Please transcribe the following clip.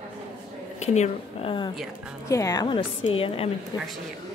Can you? Yeah. Yeah, I want to see. I mean, Actually, yeah.